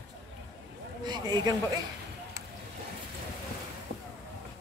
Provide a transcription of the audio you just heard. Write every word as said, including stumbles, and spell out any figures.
Ay, kaigang ba eh.